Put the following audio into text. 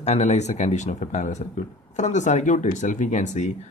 Analyze the condition of a parallel circuit. From the circuit itself, we can see